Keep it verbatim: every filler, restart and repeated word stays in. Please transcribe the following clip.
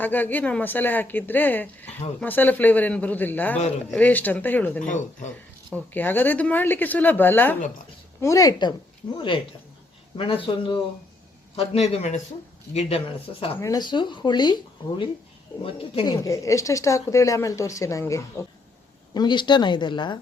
ಹಾಗಾಗಿ ನಾವು ಮಸಾಲೆ ಹಾಕಿದ್ರೆ ಮಸಾಲೆ ಫ್ಲೇವರ್ ಏನು ಬರುದಿಲ್ಲ, ವೇಸ್ಟ್ ಅಂತ ಹೇಳುದು ನೀವು. ಹೌದು ಹೌದು. ಓಕೆ, ಹಾಗಾದ್ರೆ ಇದು ಮಾಡ್ಲಿಕ್ಕೆ ಸುಲಭ ಅಲ್ಲ? ಸುಲಭ. ಮೂರೇ ಐಟಮ್. ಮೂರು ಐಟಮ್. ಮೆಣಸೊಂದು ಹದಿನೈದು ಮೆಣಸು, ಗಿಡ್ಡ ಮೆಣಸು ಸಾಕು. ಮೆಣಸು, ಹುಳಿ, ಹುಳಿ ಮತ್ತು ತೆಂಗಿನಕಾಯಿ. ಎಷ್ಟೆಷ್ಟು ಹಾಕುದು ಹೇಳಿ, ಆಮೇಲೆ ತೋರಿಸಿ ನಂಗೆ. ನಿಮ್ಗೆ ಇಷ್ಟನಾ ಇದೆಲ್ಲ?